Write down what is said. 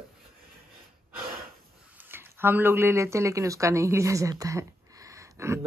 हम लोग ले लेते हैं लेकिन उसका नहीं लिया जाता है।